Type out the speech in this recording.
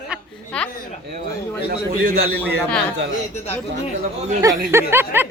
हा? पोलिओ झालेली आहे माणसाला, पोलिओ झालेली आहे.